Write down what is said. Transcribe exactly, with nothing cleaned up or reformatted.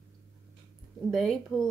They pull.